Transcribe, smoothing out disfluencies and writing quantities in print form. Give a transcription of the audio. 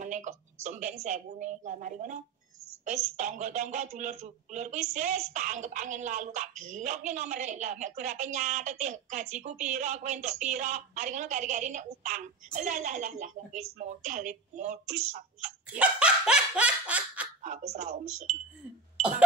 Kok somben sewune. Lah mari ngono wis tangga-tangga dulur-dulur kuwi wis tak anggap angin lalu, tak blok nomere. Lah mek ora nyatet gajiku piro, kowe entuk piro. Mari ngono kari-karine utang. Lah lah lah lah wis modal modus aku. Ya. Aku wis ra omset.